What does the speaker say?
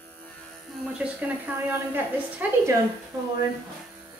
And we're just going to carry on and get this teddy done for him.